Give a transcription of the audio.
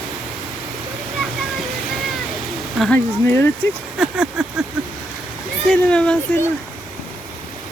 Aha, yüzmeyi öğrettik. Selim'e bak Selim.